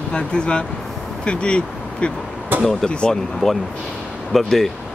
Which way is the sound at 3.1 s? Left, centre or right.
Centre.